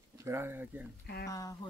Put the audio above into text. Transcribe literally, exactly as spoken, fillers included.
Gracias a quién. A